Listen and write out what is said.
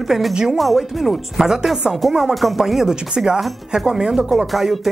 Permite de 1 a 8 minutos. Mas atenção, como é uma campainha do tipo cigarra, recomendo colocar aí o tempo.